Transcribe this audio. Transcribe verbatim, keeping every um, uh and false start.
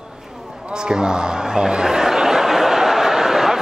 מסכנה.